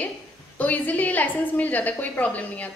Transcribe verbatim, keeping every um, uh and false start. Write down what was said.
तो easily licence मिल जाता है, कोई प्रॉब्लम नहीं आता।